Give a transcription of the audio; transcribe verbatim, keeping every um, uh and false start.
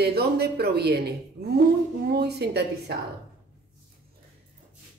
De dónde proviene. Muy, muy sintetizado.